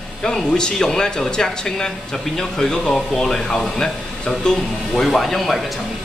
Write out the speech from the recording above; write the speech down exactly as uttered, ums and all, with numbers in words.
咁每次用咧就即刻清咧，就變咗佢嗰個過濾效能咧，就都唔會話因為個層。